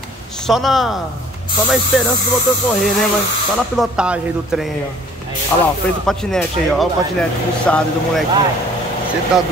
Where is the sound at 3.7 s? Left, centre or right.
Centre.